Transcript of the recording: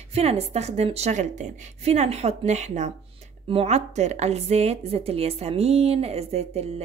فينا نستخدم شغلتين، فينا نحط نحن معطر الزيت، زيت الياسمين، زيت.